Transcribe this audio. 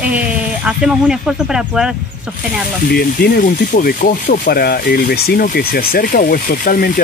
hacemos un esfuerzo para poder sostenerlo. Bien, ¿tiene algún tipo de costo para el vecino que se acerca o es totalmente